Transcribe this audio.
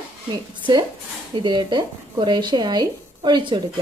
Mix ഇതിലോട്ട് കുറേശ്ശെയായി ഒഴിച്ചു കൊടുക്കുക.